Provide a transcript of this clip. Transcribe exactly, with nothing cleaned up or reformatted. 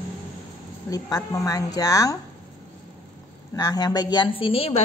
Lipat memanjang. Nah, yang bagian sini